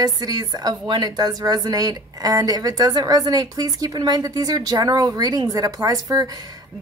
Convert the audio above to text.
Of when it does resonate, and if it doesn't resonate, please keep in mind that these are general readings. It applies for